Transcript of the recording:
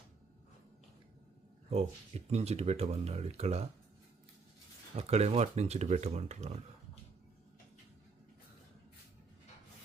ఓ ఇటు నుంచి ఇటు పెట్టమన్నాడు ఇక్కడ, అక్కడేమో అటు నుంచి ఇటు పెట్టమంటున్నాడు.